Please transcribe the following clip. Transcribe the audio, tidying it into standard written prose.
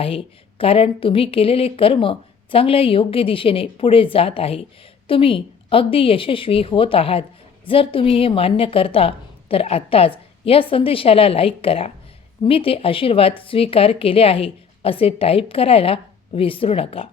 आहे, कारण तुम्ही केलेले कर्म चांगल्या योग्य दिशेने पुढे जात आहे. तुम्ही अगदी यशस्वी होत आहात. जर तुम्ही हे मान्य करता तर आत्ताच या संदेशाला लाईक करा. मी ते आशीर्वाद स्वीकार केले आहे असे टाईप करायला विसरू नका.